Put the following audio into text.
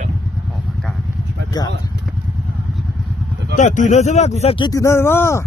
Oh my God. Ta tu na se ba, ku sa ke tu na ma.